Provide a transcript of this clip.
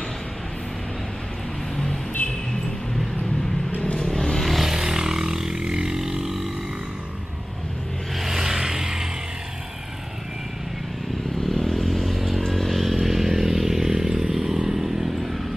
(no speech)